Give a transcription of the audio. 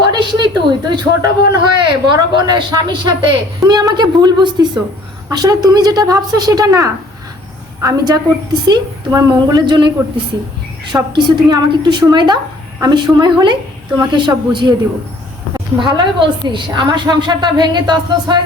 করিসনি তুই, তুই ছোট বোন হয়ে বড় বোনের স্বামীর সাথে। তুমি আমাকে ভুল বুঝতেছো, আসলে তুমি যেটা ভাবছো সেটা না। আমি যা করতেছি তোমার মঙ্গলের জন্যই করতেছি। সব কিছু তুমি আমাকে একটু সময় দাও, আমি সময় হলে তোমাকে সব বুঝিয়ে দেব। ভালোই বলছিস, আমার সংসারটা ভেঙে তছনছ হয়ে।